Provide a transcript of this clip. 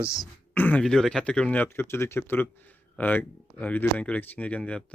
Videoda katta ko'rinyapti, ko'pchilik kelib turib videodan ko'ra kichkina ekan deyapti.